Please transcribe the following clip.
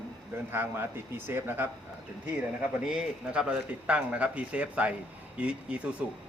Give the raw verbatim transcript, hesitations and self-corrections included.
เดินทางมาติด P-Safe นะครับอ่าถึงที่เลยนะครับ วันนี้นะครับเราจะติดตั้งนะครับ P-Safe ใส่ Isuzu.